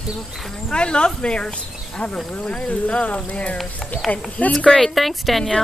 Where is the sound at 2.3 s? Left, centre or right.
Left.